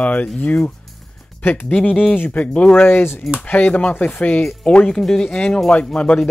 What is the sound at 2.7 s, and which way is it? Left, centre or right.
Speech, left.